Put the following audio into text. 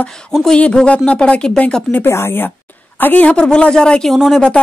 उनको ये भुगतना पड़ा कि बैंक अपने पे आ गया। आगे यहाँ पर बोला जा रहा है कि उन्होंने बताया।